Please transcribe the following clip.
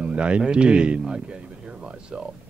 19. I can't even hear myself.